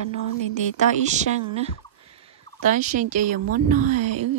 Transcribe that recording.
Nó ntiv ntiv tau ib seem na, tau ib seem ces yuav muab nog, wb